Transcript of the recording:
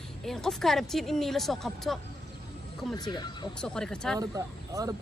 Qofkaa rabtiin in niila soo qabto, commentiga oo kusoo qori kartaan. Horta.